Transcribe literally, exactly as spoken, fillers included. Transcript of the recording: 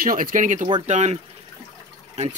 It's gonna get the work done.